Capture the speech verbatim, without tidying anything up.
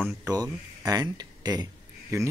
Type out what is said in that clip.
Control and A. You need.